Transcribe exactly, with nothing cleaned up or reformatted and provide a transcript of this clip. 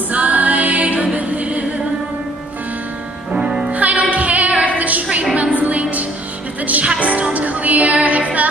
Side of a hill. I don't care if the train runs late, if the checks don't clear, if the